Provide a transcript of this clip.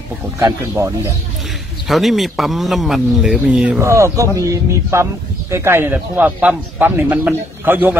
ปรากฏการณ์ขึ้นบ่อนี่แหละ แถวนี้มีปั๊มน้ำมันหรือมี ก็มีปั๊มใกล้ๆนี่แหละเพราะว่าปั๊มนี่มันเขายก